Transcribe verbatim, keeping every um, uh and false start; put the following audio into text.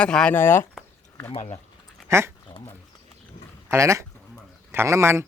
ถ่ายหน่อยเหรอ น้ำมันล่ะ ฮะ น้ำมัน อะไรนะ น้ำมัน ถังน้ำมัน